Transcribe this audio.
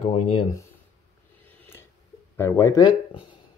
Going in. I wipe it.